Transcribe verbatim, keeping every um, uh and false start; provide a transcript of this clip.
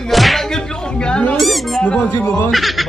Gana gyud ko, gana. Mubounce yun, mubounce.